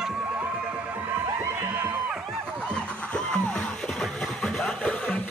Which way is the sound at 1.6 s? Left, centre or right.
Right.